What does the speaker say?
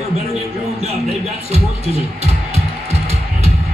Better get warmed up. They've got some work to do.